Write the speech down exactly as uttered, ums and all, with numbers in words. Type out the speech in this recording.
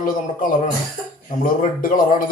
നമ്മുടെ കളറാണ്. നമ്മൾ റെഡ് കളറാണ്.